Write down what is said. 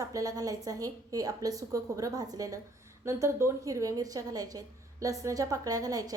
आपल्याला घालायचं आहे हे आपलं सुकं खोबरं भाजलेलं. नंतर 2 हिरव्या मिरच्या घालायच्या आहेत, लसणाच्या पाकळ्या घालायच्या.